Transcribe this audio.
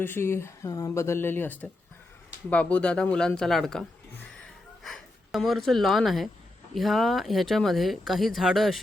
थोडीशी बदललेली असते. बाबूदादा मुलांचा लाडका. समोरचं लॉन आहे. ह्याच्यामध्ये काही झाडं अशी.